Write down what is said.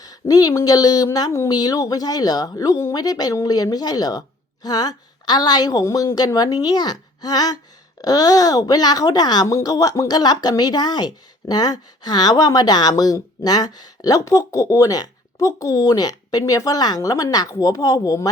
นี่มึงอย่าลืมนะ มึงมีลูกไม่ใช่เหรอ ลูกมึงไม่ได้ไปโรงเรียนไม่ใช่เหรอ ฮะ อะไรของมึงกันวะเนี่ยฮะ เออ เวลาเขาด่ามึงก็ว่ามึงก็รับกันไม่ได้นะ หาว่ามาด่ามึงนะ แล้วพวกกูเนี่ยเป็นเมียฝรั่งแล้วมันหนักหัวพ่อหัวแม่